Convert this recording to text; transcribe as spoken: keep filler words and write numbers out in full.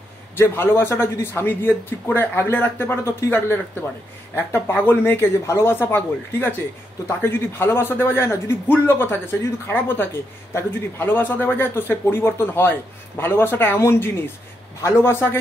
যে ভালোবাসাটা যদি স্বামী দিয়ে ঠিক করে আগলে রাখতে পারে তো ঠিক আগলে রাখতে পারে। একটা পাগল মেয়েকে, যে ভালোবাসা পাগল, ঠিক আছে, তো তাকে যদি ভালোবাসা দেওয়া যায় না, যদি ভুল লোকও থাকে, সে যদি খারাপও থাকে, তাকে যদি ভালোবাসা দেওয়া যায় তো সে পরিবর্তন হয়। ভালোবাসাটা এমন জিনিস, ভালোবাসাকে।